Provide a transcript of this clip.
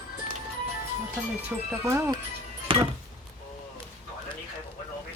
บ่ทันได้สุกดอกมั้ง ก่อนหน้านี้ใครบอกว่าน้องไม่